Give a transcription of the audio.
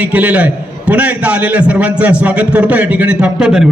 केलेलं आहे. पुन्हा एकदा आलेल्या सर्वांचं स्वागत करतो. या ठिकाणी थांबतो. धन्यवाद.